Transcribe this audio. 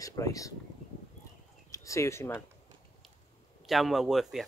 This place. Seriously, man. Damn well worth the effort.